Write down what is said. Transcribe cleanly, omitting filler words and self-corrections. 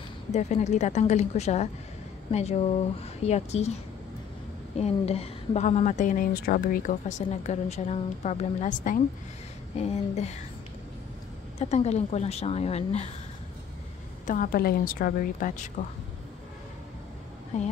Definitely tatanggalin ko siya. Medyo yucky. And baka mamatay na yung strawberry ko kasi nagkaroon siya ng problem last time. And tatanggalin ko lang siya ngayon. Ito nga pala yung strawberry patch ko. Ayan.